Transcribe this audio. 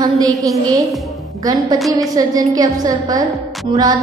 हम देखेंगे गणपति विसर्जन के अवसर पर मुराद।